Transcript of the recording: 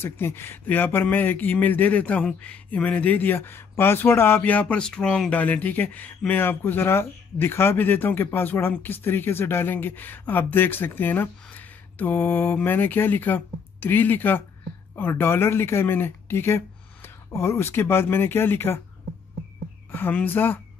सकते हैं। तो यहाँ पर मैं एक ईमेल दे देता हूँ, ये मैंने दे दिया। पासवर्ड आप यहाँ पर स्ट्रॉन्ग डालें, ठीक है। मैं आपको ज़रा दिखा भी देता हूँ कि पासवर्ड हम किस तरीके से डालेंगे, आप देख सकते हैं ना। तो मैंने क्या लिखा, 3 लिखा और डॉलर लिखा है मैंने, ठीक है। और उसके बाद मैंने क्या लिखा, हमज़ा।